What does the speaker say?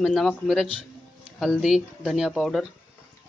में नमक, मिर्च, हल्दी, धनिया पाउडर।